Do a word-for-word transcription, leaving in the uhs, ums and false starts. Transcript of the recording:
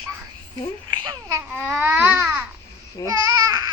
Hmm? Hmm?